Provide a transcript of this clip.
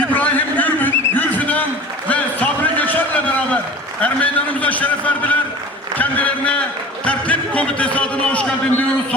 İbrahim Gülfidan ve Sabri Geçer'le beraber Er Meydanımıza şeref verdiler. Kendilerine Tertip Komitesi adına hoş geldin diyoruz.